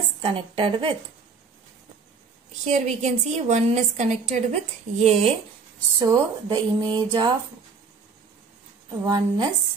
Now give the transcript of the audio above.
Is connected with. Here we can see 1 is connected with A. So the image of 1 is